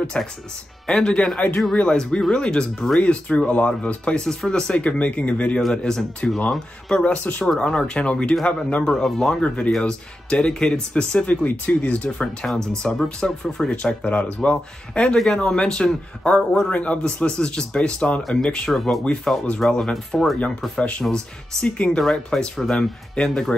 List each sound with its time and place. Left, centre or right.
0.2 s a man's voice: left
5.8 s a man's voice: centre
7.1 s speech: left
7.4 s speech: centre
8.8 s a man's voice: centre
11.2 s speech: left
12.8 s a man's voice: centre
14.0 s speech: left
15.1 s a man's voice: centre
16.7 s speech: left
18.7 s speech: centre
19.3 s a man's voice: centre
19.8 s speech: centre
21.1 s a man's voice: centre